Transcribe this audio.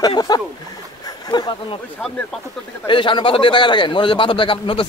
এই যে সামনে পাথর দিয়ে তাকায় থাকেন, মনে হচ্ছে পাথরটা নড়তেছে।